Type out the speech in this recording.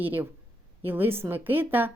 І лис Микита.